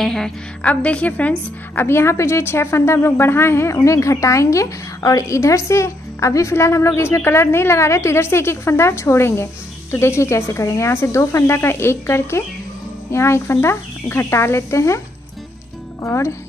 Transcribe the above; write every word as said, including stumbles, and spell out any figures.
हैं। अब देखिए फ्रेंड्स, अब यहाँ पे जो छह फंदा हम लोग बढ़ाए हैं उन्हें घटाएंगे और इधर से अभी फ़िलहाल हम लोग इसमें कलर नहीं लगा रहे तो इधर से एक एक फंदा छोड़ेंगे। तो देखिए कैसे करेंगे, यहाँ से दो फंदा का एक करके यहाँ एक फंदा घटा लेते हैं और।